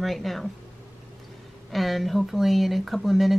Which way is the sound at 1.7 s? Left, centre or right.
Centre.